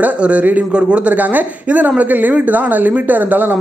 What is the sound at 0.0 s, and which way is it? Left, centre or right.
Speech, right.